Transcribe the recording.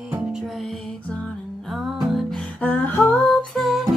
Drags on and on. I hope that.